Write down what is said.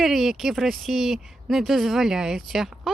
Які в Росії не дозволяються.